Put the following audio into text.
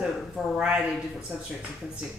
A variety of different substrates it can stick.